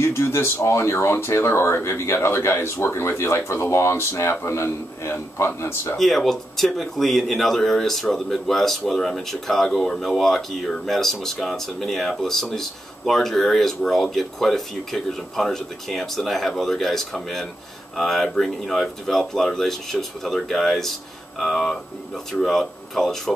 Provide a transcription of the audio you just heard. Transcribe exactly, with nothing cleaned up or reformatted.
You do this all on your own, Taylor, or have you got other guys working with you, like for the long snapping and, and punting and stuff? Yeah, well, typically in, in other areas throughout the Midwest, whether I'm in Chicago or Milwaukee or Madison, Wisconsin, Minneapolis, some of these larger areas where I'll get quite a few kickers and punters at the camps. Then I have other guys come in. Uh, I bring, you know, I've developed a lot of relationships with other guys, uh, you know, throughout college football.